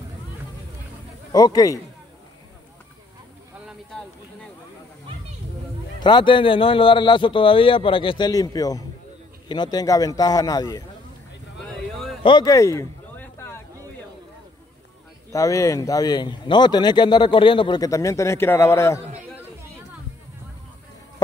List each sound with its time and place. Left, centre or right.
1.3 s a man's voice: centre
6.0 s a man's voice: left
12.2 s a sound: left
15.3 s a man's voice: centre